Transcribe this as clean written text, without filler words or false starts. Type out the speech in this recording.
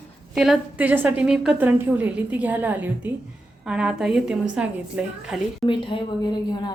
तिला त्याच्यासाठी मी कतरण ठेवलेली, ती घ्यायला आली होती आणि आता येते म्हणून सांगितलंय. खाली मिठाई वगैरे घेऊन.